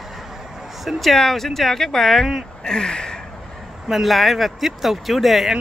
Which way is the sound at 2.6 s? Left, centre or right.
Centre.